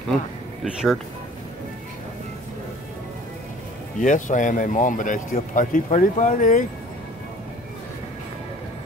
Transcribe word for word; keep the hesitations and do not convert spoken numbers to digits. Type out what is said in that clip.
Hmm? This shirt? Yes, I am a mom, but I still party, party, party.